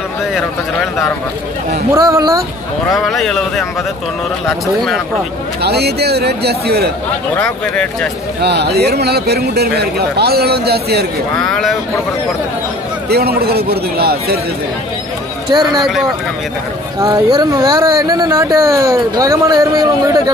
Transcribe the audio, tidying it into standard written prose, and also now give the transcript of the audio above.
25 ரூபாயிலிருந்து ஆரம்பம். முறாவெல்லாம்? முறாவெல்லாம் 70, 80, 90 லட்சத்துக்கு மேலே கூட விற்கும். தலையீத்தே அது ரேட் ஜாஸ்தி வரும். முறாவுக்கு ரேட் ஜாஸ்தி. அது எருமை நல்லா பெருங்குட்டு எருமையா இருக்குல்ல, பால் அளவும் ஜாஸ்தியா இருக்கு. பால் கொடுக்கறது பொறுத்து, தீவனம் கொடுக்கறது பொறுத்துங்களா? சரி சரி சரி. சரிண்ணா, இப்போ எருமை வேற என்னென்ன நாட்டு ரகமான எருமைகள் உங்ககிட்ட?